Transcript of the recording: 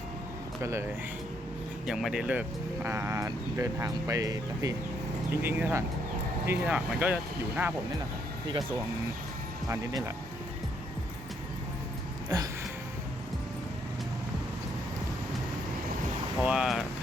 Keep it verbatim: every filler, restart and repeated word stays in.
ก็เลย ยังไม่ได้เลิกมาเดินทางไปสักทีจริงๆสถาน ที่สมัครมันก็อยู่หน้าผมนี่แหละครับที่กระทรวง พาณิชย์นี่แหละ เพราะว่า